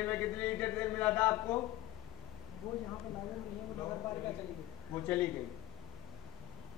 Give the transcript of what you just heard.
में कितने लीटर तेल मिला था आपको? वो यहाँ पर लागू नहीं है, वो नगर पालिका चली गई। वो चली गई।